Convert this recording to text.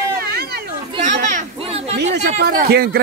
Mira, chaparra. ¿Quién cree?